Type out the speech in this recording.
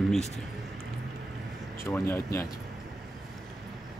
Месте. Чего не отнять.